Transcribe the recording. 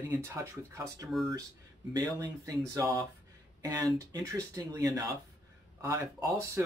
Getting in touch with customers, mailing things off, and interestingly enough, I've also